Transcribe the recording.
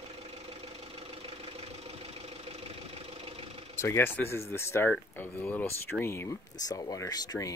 So I guess this is the start of the little stream, the saltwater stream.